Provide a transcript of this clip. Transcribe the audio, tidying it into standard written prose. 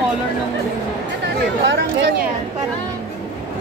Color ng Parang ganyan. Parang.